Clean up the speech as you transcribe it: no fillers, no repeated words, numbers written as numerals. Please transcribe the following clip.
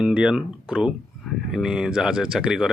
Indian crew, ইনি জাহাজে চাকরি করেন।